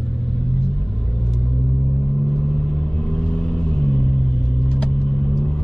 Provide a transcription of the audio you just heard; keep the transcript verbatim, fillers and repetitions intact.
(no speech)